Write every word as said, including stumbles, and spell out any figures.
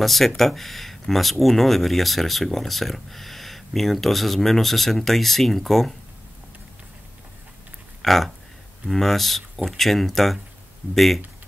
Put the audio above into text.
Z más uno debería ser eso igual a cero. Bien, entonces menos sesenta y cinco A más ochenta B.